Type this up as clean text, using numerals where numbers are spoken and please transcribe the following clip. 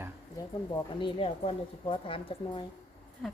เดี๋ยวเพิ่นบอกอันนี้แล้วก่อนเดี๋ยวสิขอถามจักหน่อย